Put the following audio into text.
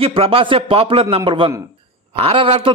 ప్రభాసే popular number 1. ఆర్ఆర్ఆర్తో.